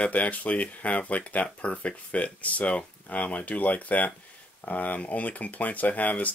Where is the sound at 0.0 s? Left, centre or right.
Left.